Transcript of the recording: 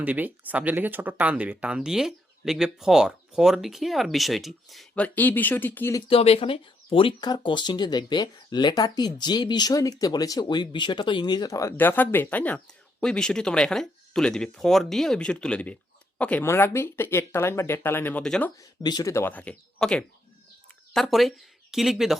দিবে, সাবজেক্ট লিখে ছোট টান দেবে, টান দিয়ে লিখবে ফর, ফর লিখে আর বিষয়টি। এবার এই বিষয়টি কি লিখতে হবে এখানে? পরীক্ষার কোশ্চেনটি দেখবে, লেটারটি যে বিষয়ে লিখতে বলেছে ওই বিষয়টা তো ইংরেজিতে দেওয়া থাকবে, তাই না? ওই বিষয়টি তোমরা এখানে তুলে দিবে, ফর দিয়ে ওই বিষয়টি তুলে দিবে। ওকে, মনে রাখবে এটা একটা লাইন বা দেড়টা লাইনের মধ্যে যেন বিষয়টি দেওয়া থাকে। ওকে, তারপরে কি লিখবে দেখো।